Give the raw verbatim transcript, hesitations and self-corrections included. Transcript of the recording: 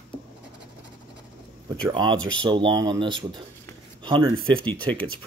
But your odds are so long on this with hundred fifty tickets.